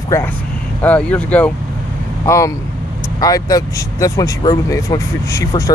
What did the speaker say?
Grass years ago. That's when she rode with me. That's when she first started.